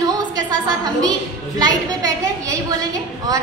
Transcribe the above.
हो, उसके साथ साथ हम भी फ्लाइट में बैठे, यही बोलेंगे। और।